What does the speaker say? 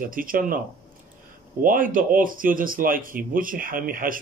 A teacher? No. Why do all students like him? بۆچی هەمی حەش.